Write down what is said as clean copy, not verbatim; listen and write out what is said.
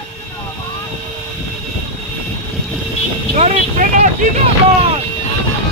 गरीब सेना जिंदाबाद।